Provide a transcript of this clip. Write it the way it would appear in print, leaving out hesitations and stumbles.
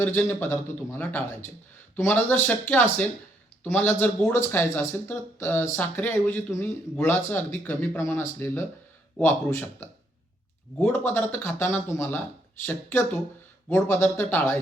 साखरजन्य पदार्थ तुम्हाला टाळायचे. तुम्हाला जर शक्य असेल, तुम्हाला जर गोडच खायचं असेल तर साखरेऐवजी तुम्ही गुळाचं अगदी कमी प्रमाण असलेलं वापरू शकता. गोड पदार्थ खाताना तुम्हाला शक्यतो गोड पदार्थ टाळायचे.